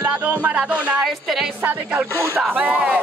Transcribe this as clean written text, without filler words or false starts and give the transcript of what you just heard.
Lado Maradona es Teresa de Calcuta.